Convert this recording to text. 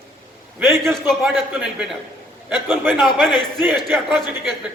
వెహికల్స్తో పాటు ఎత్తుకొని వెళ్ళిపోయినారు. ఎత్తుకొని పోయి నా పైన SC ST atrocity case పెట్టారు.